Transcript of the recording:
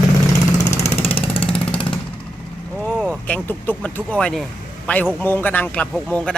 โอ้แก๊งตุกตุกมันทุกอ้อยนี่ ไป6 โมงก็ดังกลับ6 โมงก็ดัง